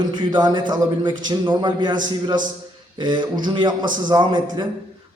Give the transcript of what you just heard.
Görüntüyü daha net alabilmek için. Normal BNC biraz ucunu yapması zahmetli.